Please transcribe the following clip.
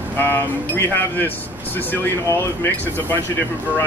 We have this Sicilian olive mix. It's a bunch of different varieties.